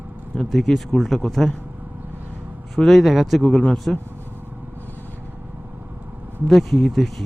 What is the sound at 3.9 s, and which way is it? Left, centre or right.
Speech, centre.